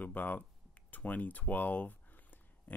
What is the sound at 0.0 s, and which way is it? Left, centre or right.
Speech, left.